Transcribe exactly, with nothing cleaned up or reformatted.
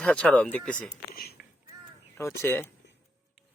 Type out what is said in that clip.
ছাড়ো, আমি দেখতেছি। এটা হচ্ছে।